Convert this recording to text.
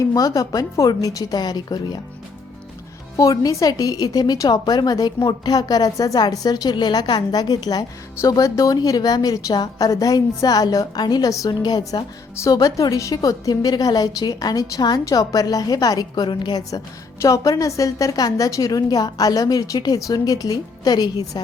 मग आपण फोडणीची तयारी करूया. फोडणीसाठी इथे मी चॉपरमध्ये एक मोठ्या आकाराचा जाडसर चिरलेला कांदा घेतलाय. सोबत 2 हिरव्या मिरच्या, अर्धा इंच आलं आणि लसूण घ्यायचा. सोबत थोडीशी कोथिंबीर घालायची आणि छान चॉपरला हे बारीक करून घ्यायचं. चॉपर नसेल तर कांदा चिरून घ्या, आलं मिरची ठेचून घेतली तरीही चालेल.